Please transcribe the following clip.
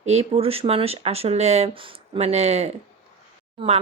এই পুরুষ মানুষ আসলে মানে।